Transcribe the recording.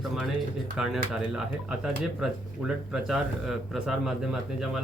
प्रमाणे हे काढण्यात आलेलं आहे. आता जे उलट प्रचार प्रसार माध्यमातून जे आम्हाला.